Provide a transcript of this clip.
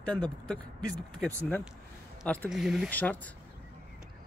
De bıktık. Biz bıktık hepsinden. Artık bir yenilik şart.